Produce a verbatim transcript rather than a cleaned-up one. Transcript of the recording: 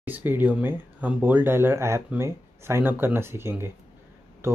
इस वीडियो में हम bold dialer app में साइन अप करना सीखेंगे। तो।